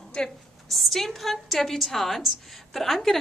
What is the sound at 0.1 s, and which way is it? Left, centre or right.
Speech, centre.